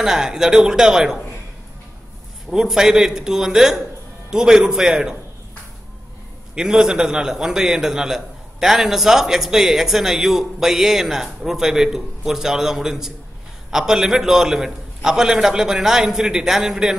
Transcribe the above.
என்ன? இது அப்படியே உல்டாவாயிடும். √5 by 2 வந்து 2 by √5 ஆயிடும் இன்வர்ஸ்ன்றதுனால, 1 by ஏன்றதுனால. Tan inverse of x by a, x என்ன? You by ஏ என்ன? √5 by 2 போச்சு, அவ்வளோதான், முடிஞ்சுச்சு. Upper limit, lower limit. Upper limit apply பண்ணினா infinity, tan infinity.